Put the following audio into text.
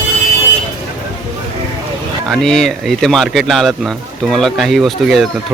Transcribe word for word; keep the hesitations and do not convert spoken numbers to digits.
आणि इथे मार्केटला आलात ना, तुम्हाला काही वस्तू घ्यायच्यात ना.